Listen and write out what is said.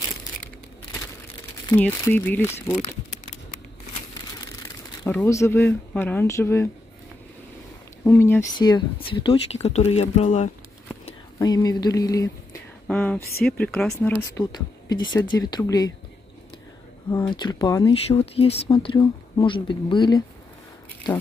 Нет, появились вот. Розовые, оранжевые. У меня все цветочки, которые я брала, а я имею в виду лилии, все прекрасно растут. 59 рублей. Тюльпаны еще вот есть, смотрю. Может быть, были. Так.